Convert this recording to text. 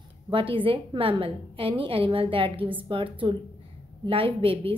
What is a mammal? Any animal that gives birth to live babies.